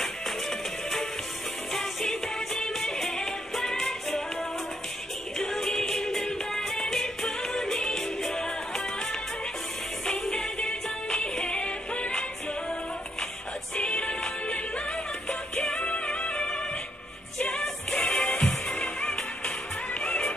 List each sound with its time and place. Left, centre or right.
0.0 s music: centre; by 12.1 s left
13.7 s music: left